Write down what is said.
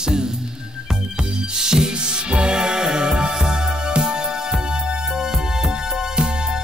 Soon. She swears.